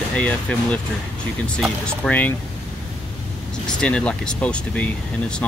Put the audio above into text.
The AFM lifter, as you can see, the spring is extended like it's supposed to be, and it's not.